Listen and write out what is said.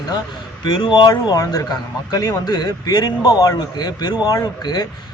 பெருவாழ்வு வாழ்ந்திருக்காங்க. மக்களையும் வந்து பேரின்ப வாழ்வுக்கு, பெருவாழ்வுக்கு.